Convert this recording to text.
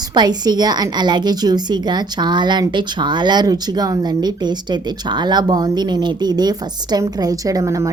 స్పైసీగా అండ్ అలాగే జ్యూసీగా చాలా అంటే చాలా రుచిగా ఉందండి. టేస్ట్ అయితే చాలా బాగుంది. నేనైతే ఇదే first time try చేయడం అనమాట.